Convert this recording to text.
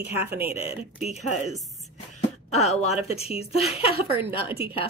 Decaffeinated, because a lot of the teas that I have are not decaffeinated.